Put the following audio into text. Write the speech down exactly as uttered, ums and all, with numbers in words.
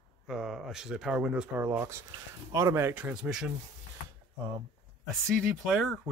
Uh, I should say power windows, power locks, automatic transmission, um, a C D player.